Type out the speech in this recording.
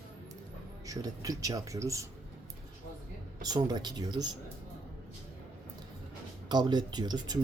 Şöyle Türkçe yapıyoruz. Sonraki diyoruz. Kabul et diyoruz. Tüm